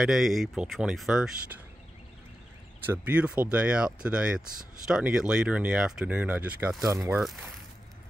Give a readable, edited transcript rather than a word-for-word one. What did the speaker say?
Friday, April 21st. It's a beautiful day out today. It's starting to get later in the afternoon. I just got done work.